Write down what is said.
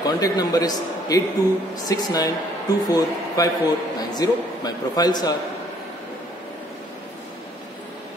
Contact number is 8269245490. My profiles are.